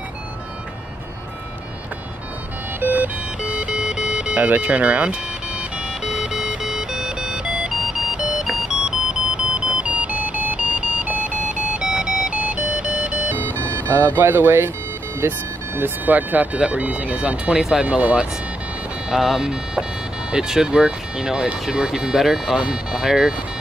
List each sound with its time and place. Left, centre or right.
2.8 s music: right
13.4 s music: left
13.8 s speech: right
17.5 s speech: centre
17.8 s speech: right
19.0 s speech: centre